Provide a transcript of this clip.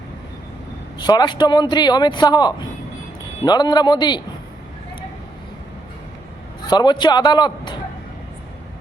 স্বরাষ্ট্রমন্ত্রী অমিত শাহ, নরেন্দ্র মোদী, সর্বোচ্চ আদালত।